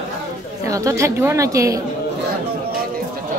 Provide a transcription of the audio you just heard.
Sẽ có tôi thay đúa nó chị.